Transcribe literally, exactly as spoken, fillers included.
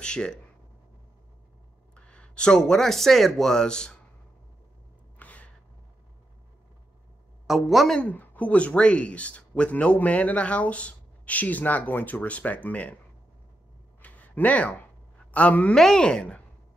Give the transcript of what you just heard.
Shit. So what I said was, a woman who was raised with no man in the house, she's not going to respect men. Now, a man